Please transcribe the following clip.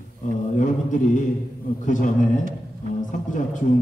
여러분들이 그 전에 3부작 중.